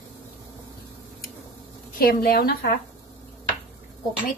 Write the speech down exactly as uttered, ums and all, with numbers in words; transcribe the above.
เค็มแล้วนะคะ กบไม่